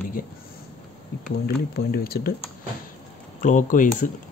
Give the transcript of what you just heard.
ഈ പോയിന്റിൽ ഈ പോയിന്റ് വെച്ചിട്ട് ക്ലോക്ക് വൈസ്.